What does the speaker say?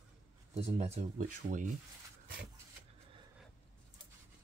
Doesn't matter which way.